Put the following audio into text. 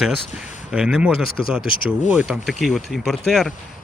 Не можна сказати, що ой, там такий от імпортер.